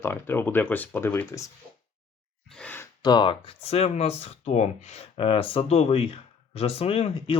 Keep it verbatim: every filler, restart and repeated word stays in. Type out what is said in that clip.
Треба буде якось подивитись. Так, це в нас хто? Е, Садовий жасмин і